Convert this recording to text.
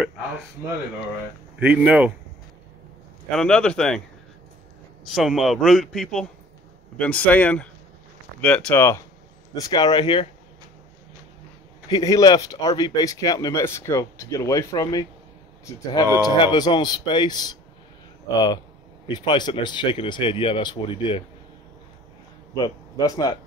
I'll smell it, all right. He'd know. And another thing, some rude people have been saying that this guy right here, he left RV Base Camp, New Mexico, to get away from me, to have his own space. He's probably sitting there shaking his head. Yeah, that's what he did. But that's not.